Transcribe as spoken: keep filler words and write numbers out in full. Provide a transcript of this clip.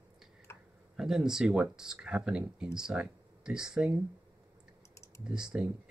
I didn't see what's happening inside this thing. This thing.